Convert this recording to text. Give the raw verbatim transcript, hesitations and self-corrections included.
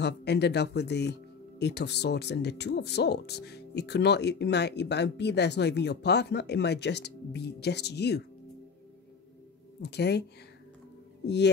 Have ended up with the Eight of Swords and the Two of Swords. It could not, it, it might, it might be that it's not even your partner. It might just be just you. Okay. Yeah.